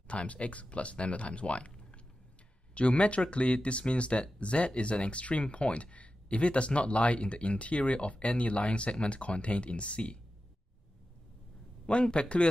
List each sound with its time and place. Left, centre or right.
0.1 s speech: left
11.9 s speech: left